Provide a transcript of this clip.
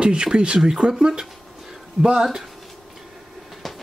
Each piece of equipment, but